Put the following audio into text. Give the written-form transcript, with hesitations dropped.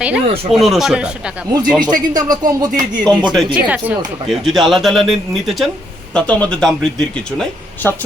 তাই না? 1500 টাকা। 1500 টাকা। মূল জিনিসটা কিন্তু আমরা কম্বো দিয়ে দিয়ে কম্বোটাই দিয়ে ঠিক আছে, 1500 টাকা। কেউ যদি আলাদা আলাদা নিতে চান, তাতে আমাদের দাম বৃদ্ধির কিছু নাই। 700।